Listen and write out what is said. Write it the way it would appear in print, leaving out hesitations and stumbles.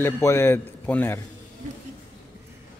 Le puede poner?